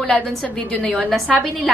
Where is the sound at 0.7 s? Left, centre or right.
Left.